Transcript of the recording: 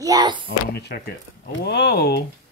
Yes! Oh, let me check it. Whoa!